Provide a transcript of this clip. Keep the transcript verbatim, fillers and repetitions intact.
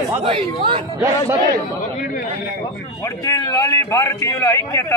వర్ధిల్లాలి భారతీయుల ఐక్యత.